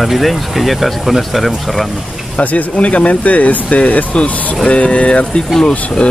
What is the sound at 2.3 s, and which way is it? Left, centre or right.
Speech, left.